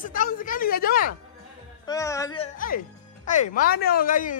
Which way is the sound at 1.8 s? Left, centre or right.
Centre.